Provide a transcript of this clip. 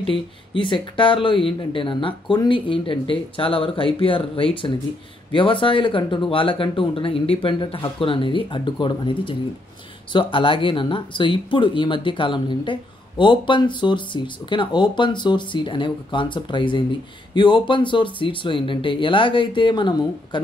ఈ సెక్టార్లో ఏంటంటే నాన్న కొన్ని ఏంటంటే చాలా వరకు ఐపీఆర్ రైట్స్ అనేది వ్యవసాయాలకంటూ వాళ్ళకంటూ ఉంటున్న ఇండిపెండెంట్ హక్కును అనేది అడ్డుకోవడం అనేది జరిగింది. సో అలాగేనన్నా సో ఇప్పుడు ఈ మధ్య కాలంలో ఏంటంటే open source seeds, ఓకేనా, open source seed అనే ఒక కాన్సెప్ట్ రైజ్ అయింది. ఈ ఓపెన్ సోర్స్ సీడ్స్లో ఏంటంటే ఎలాగైతే మనము